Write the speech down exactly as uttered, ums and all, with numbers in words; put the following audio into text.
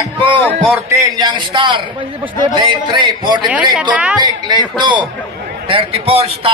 Two, fourteen, Young Star. Lane three, forty-three, Ayun, shout out. Toothpick. Lane two, thirty-four, Star.